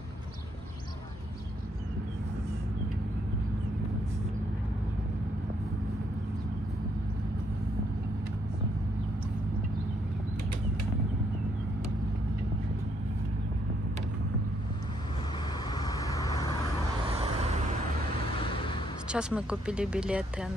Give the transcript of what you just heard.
Сейчас мы купили билеты.